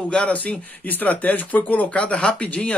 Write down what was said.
Lugar assim estratégico, foi colocada rapidinho.